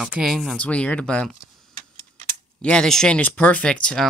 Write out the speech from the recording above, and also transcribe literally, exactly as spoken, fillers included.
Okay, that's weird, but yeah, this trainer's perfect. Um,